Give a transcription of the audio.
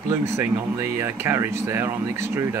Blue thing on the carriage there on the extruder.